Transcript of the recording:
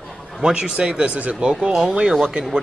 Once you save this, is it local only, or what